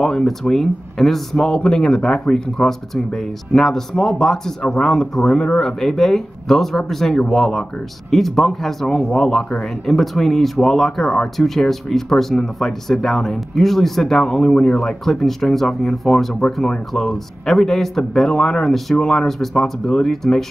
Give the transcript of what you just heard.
In between, and there's a small opening in the back where you can cross between bays. Now the small boxes around the perimeter of A bay, those represent your wall lockers. Each bunk has their own wall locker, and in between each wall locker are two chairs for each person in the flight to sit down in. Usually sit down only when you're like clipping strings off your uniforms and working on your clothes. Every day it's the bed aligner and the shoe aligner's responsibility to make sure